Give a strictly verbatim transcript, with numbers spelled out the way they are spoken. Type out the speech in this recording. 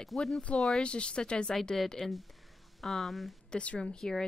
Like wooden floors, just such as I did in um, this room here.